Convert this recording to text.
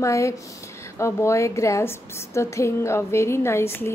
My boy grasps the thing very nicely.